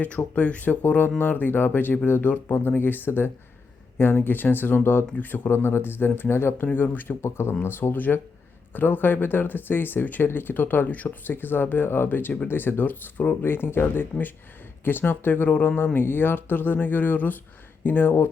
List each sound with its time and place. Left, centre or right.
0.3 s speech: left
6.7 s speech: left
7.2 s speech: left